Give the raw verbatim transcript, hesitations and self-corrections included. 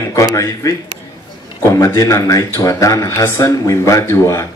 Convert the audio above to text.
Mkono hivi. Kwa majina naitwa Dan Hassan, mwimbaji wa.